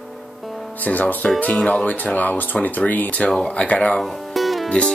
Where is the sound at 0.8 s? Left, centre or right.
Left.